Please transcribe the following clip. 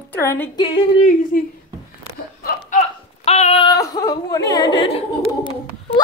Trying to get easy. Oh, one-handed.